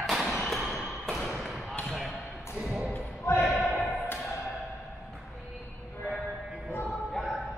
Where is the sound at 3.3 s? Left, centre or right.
Left.